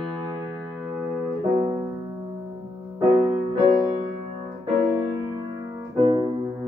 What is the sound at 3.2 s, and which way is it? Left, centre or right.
Music, centre.